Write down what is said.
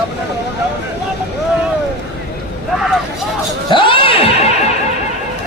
ఏయ్!